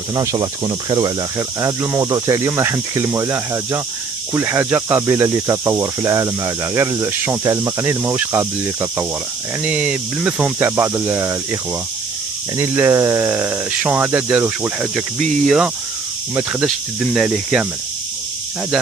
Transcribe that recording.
ان شاء الله تكونوا بخير وعلى خير. هذا الموضوع تاع اليوم راح نتكلموا على حاجة، كل حاجة قابله للتطور في العالم هذا، غير ال chant تاع المقنين ماهوش قابل للتطور، يعني بالمفهوم تاع بعض الاخوة. يعني ال chant هذا داروه شغل حاجة كبيرة وما تقدرش تدنا ليه كامل. هذا.